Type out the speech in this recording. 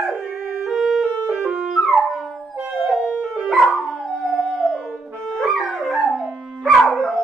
(no speech)